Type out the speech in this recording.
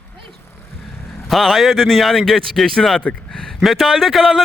Ha hayır dedin yani, geçtin artık. Metalde kalanlar.